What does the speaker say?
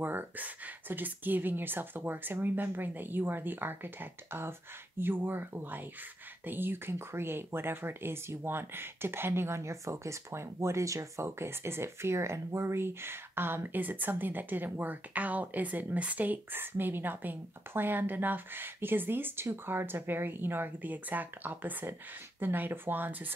Works. So just giving yourself the works and remembering that you are the architect of your life, that you can create whatever it is you want, depending on your focus point. What is your focus? Is it fear and worry? Is it something that didn't work out? Is it mistakes, maybe not being planned enough? Because these two cards are very, you know, are the exact opposite. The Knight of Wands is